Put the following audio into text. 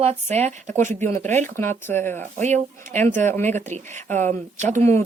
Це також від Bionaturel, Coconut Oil and Omega 3. Я думаю,